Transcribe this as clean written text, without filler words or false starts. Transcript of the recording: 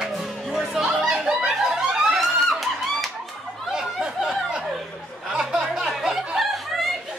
You were so.